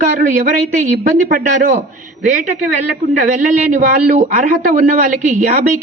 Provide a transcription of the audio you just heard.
ఎవరైతే ఇబ్బంది పడ్డారో, వేటకి వెళ్లలేని వాళ్ళు, అర్హత ఉన్న వాళ్ళకి 50.